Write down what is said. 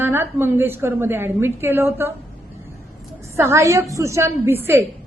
Dinanath मंगेशकरमध्ये admit केलं होतं. सहाय्यक सुशांत भिसे.